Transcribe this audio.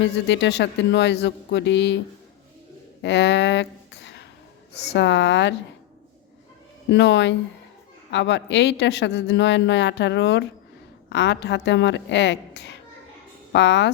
আমি যদি এটার সাথে 9 যোগ করি, 1 4 9। আবার এইটার সাথে যদি 9 9 18-র 8, হাতে আমার 1 5।